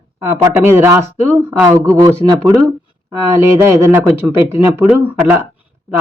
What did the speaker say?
పొట్ట మీద రాస్తూ ఆ ఉగ్గు పోసినప్పుడు లేదా ఏదన్నా కొంచెం పెట్టినప్పుడు అట్లా.